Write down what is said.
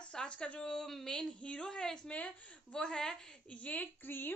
आज का जो मेन हीरो है इसमें वो है ये क्रीम।